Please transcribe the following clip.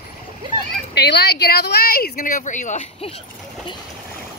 Eli, get out of the way. He's gonna go for Eli.